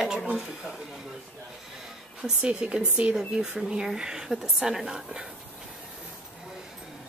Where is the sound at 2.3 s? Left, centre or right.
Right.